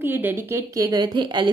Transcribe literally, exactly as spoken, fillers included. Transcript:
ये डेडिकेट किए गए थे।